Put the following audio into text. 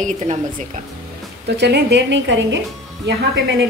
इतना मज़े का। तो चलें, देर नहीं करेंगे। यहाँ पे मैंने